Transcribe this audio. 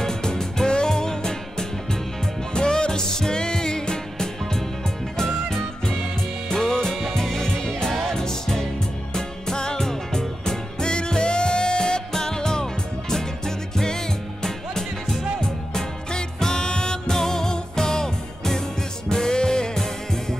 Oh, what a shame. What a pity and a shame. My Lord, they led my Lord, took him to the king. What did he say? Can't find no fault in this man.